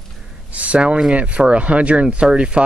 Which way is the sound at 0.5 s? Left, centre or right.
Right.